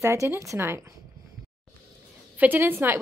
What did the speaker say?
Their dinner tonight. For dinner tonight,